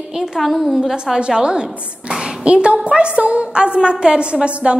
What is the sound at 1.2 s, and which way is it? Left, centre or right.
A woman's voice, right.